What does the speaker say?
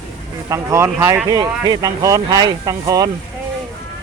ตังทอนใครพี่ตังทอนใครตังทอน